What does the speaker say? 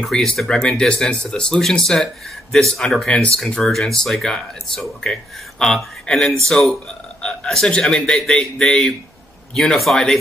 Increase the Bregman distance to the solution set. This underpins convergence. Like, so, okay. And then so essentially, I mean, they unify, they